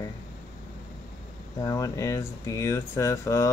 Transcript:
That one is beautiful.